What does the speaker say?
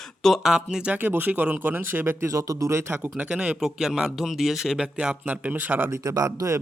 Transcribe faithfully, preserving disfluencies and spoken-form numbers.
তো আপনি যাকে বশীকরণ করেন সে ব্যক্তি যত দূরেই থাকুক না কেন, এই প্রক্রিয়ার মাধ্যম দিয়ে সে ব্যক্তি আপনার প্রেমে সাড়া দিতে বাধ্য।